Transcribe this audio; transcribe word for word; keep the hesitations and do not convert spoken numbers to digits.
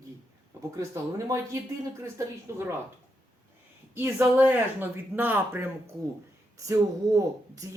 Або кристали, вони мають єдину кристалічну гратку. І залежно від напрямку цього, цієї